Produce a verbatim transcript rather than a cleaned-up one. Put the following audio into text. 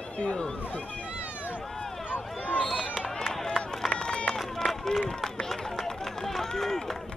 Field.